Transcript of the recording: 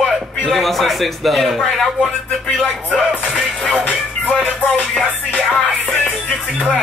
Look at my son 6 dog. Yeah, right, I wanted to be like Tuck. Big Cuban, blooded Rollie, I see your eye in it. Get your class.